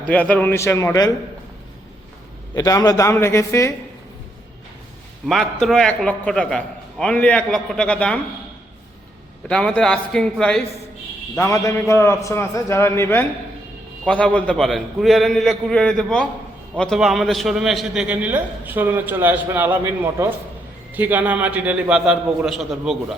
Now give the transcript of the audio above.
2019-এর model. এটা আমরা দাম রেখেছি মাত্র 1 লক্ষ টাকা, অনলি 1 লক্ষ টাকা দাম। এটা আমাদের আস্কিং প্রাইস, দামাদামি করার অপশন আছে। যারা নেবেন কথা বলতে পারেন। কুরিয়ারে নিলে কুরিয়ারে দেবো, অথবা আমাদের শোরুমে এসে দেখে নিলে শোরুমে চলে আসবেন। আলামিন মোটরস, ঠিকানা মাটিডালি বাজার, বগুড়া সদর, বগুড়া।